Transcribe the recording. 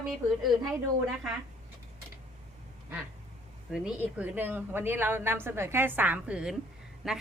มีผืนอื่นให้ดูนะคะ อ่ะ ผืนนี้อีกผืนหนึ่งวันนี้เรานำเสนอแค่3ผืนนะคะ